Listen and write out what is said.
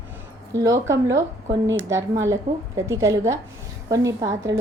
లోకంలో కొన్ని ధర్మాలకు ప్రతీకలుగా కొన్ని పాత్రలు.